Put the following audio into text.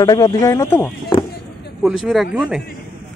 ବି ଅଧିକା ହେଇନଥିବ, ପୋଲିସ ବି ରାଗିବନି।